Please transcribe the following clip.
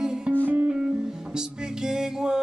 Speaking.